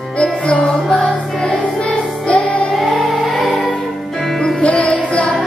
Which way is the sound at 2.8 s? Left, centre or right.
Centre.